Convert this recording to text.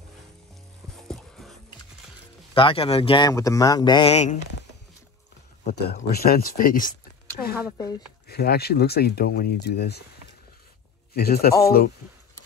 Back at it again with the mukbang. What the? Where's Nan's face? I don't have a face. It actually looks like you don't when you do this. It's just a float.